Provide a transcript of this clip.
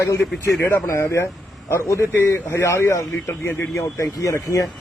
سائیکل دے پچھے ریڑا بنایا ہویا ہے اور اوہدے تے ہزار ہزار لیٹر دیاں جیہڑیاں اوہ ٹینکیاں رکھیاں۔